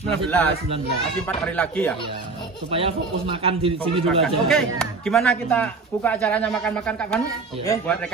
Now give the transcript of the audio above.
19. 19. Masih 4 hari lagi ya. Iya. Supaya fokus makan di sini dulu aja. Oke, gimana kita buka acaranya makan-makan Kak Vanu? Oke, buat rekan.